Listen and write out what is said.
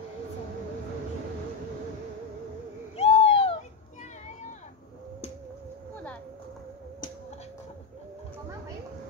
哟，不能。我们回。